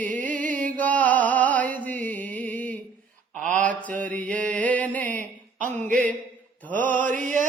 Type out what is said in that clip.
ગાયજી. આચર્યે ને અંગે ધરીએ.